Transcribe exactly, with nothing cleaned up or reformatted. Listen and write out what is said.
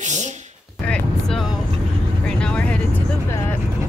Alright, so right now we're headed to the vet.